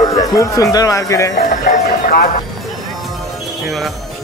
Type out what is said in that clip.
खूप सुंदर मार्केट आहे हे बघा.